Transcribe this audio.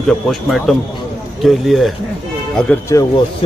के पोस्टमार्टम के लिए अगरचे वो।